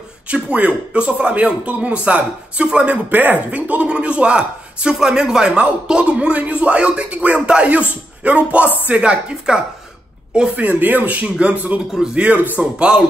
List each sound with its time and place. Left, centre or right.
0.3 s speech: right
3.1 s speech: right
10.5 s speech: right
11.9 s a man's voice: centre
12.5 s speech: right